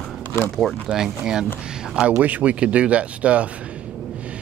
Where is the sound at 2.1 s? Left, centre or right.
Right.